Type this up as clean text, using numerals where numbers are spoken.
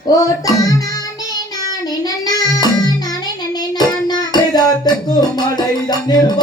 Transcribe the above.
ஓ தானானே நானே நன்னா நானே நன்னே நானா. தெற்கு மலை தன்னில்.